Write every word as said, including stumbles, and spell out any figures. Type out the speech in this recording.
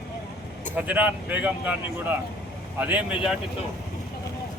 ఖజరాన్ బేగం గారిని కూడా అదే మెజార్టీతో.